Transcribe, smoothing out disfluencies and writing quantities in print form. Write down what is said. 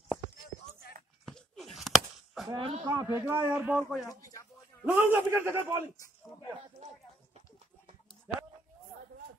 कहाँ फेंक रहा है यार बॉल को यार? लगाऊंगा विकेट से बॉलिंग।